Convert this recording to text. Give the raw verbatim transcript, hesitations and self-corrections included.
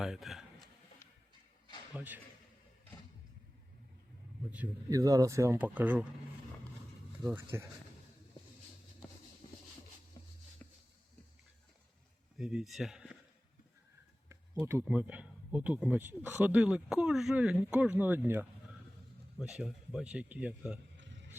Знаєте. Бач. Оцю. І зараз я вам покажу трошки. Дивіться. Отут ми, отут ми ходили кожен, кожного дня. Ось, бачите, яка.